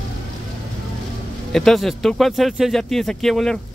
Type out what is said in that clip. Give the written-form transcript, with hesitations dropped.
Entonces, ¿tú cuántos años ya tienes aquí, abuelero?